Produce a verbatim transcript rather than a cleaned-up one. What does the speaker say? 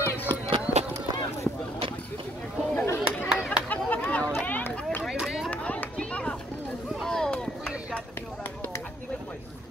Oh, we have got to fill that hole.